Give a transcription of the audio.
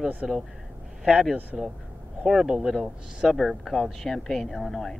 Little, fabulous little, horrible little suburb called Champaign, Illinois.